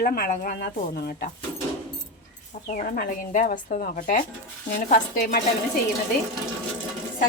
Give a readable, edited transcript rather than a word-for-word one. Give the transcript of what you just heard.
മുളകാന്നാ തോന്നുന്നു കേട്ടോ. അപ്പോൾ നമ്മുടെ മുളകിന്റെ അവസ്ഥ നോക്കട്ടെ. ഞാൻ ഫസ്റ്റ് ടൈമായിട്ട് അങ്ങനെ ചെയ്യുന്നത്.